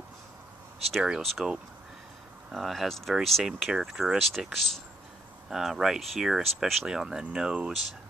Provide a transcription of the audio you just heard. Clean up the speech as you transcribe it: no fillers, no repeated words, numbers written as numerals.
Stereoscope. Has the very same characteristics right here, especially on the nose.